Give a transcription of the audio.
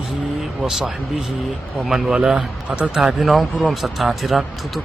وصحبه ومن والاه ขอทักทายพี่น้องผู้ร่วมศรัทธาที่รักทุกๆ